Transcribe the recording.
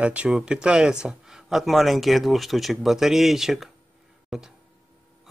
От чего питается? От маленьких двух штучек батареечек. Вот.